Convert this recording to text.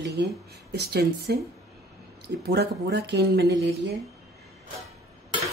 लिए इस स्टेम से ये पूरा का पूरा केन मैंने ले लिया है।